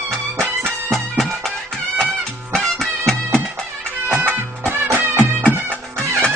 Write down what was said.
(no speech)